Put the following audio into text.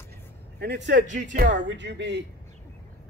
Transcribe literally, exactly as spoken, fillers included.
And it said G T R, would you be